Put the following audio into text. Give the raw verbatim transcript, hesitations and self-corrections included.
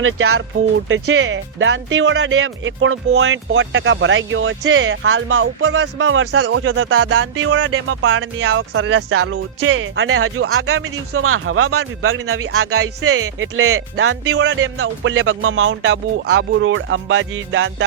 ચાર ફૂટ છે. Dantiwada dam એકોણું point પાંચ ટકા ભરાઈ ગયો છે. હાલમાં ઉપરવાસમાં વરસાદ ઓછો થતા દાંતીવાડા ડેમમાં પાણીની આવક સરેરાશ ચાલુ છે અને હજુ આગામી દિવસોમાં હવામાન વિભાગની નવી આગાહી છે, એટલે દાંતીવાડા ડેમના ઉપરલા ભાગમાં માઉન્ટ આબુ, આબુ રોડ, અંબાજી, દાંતા.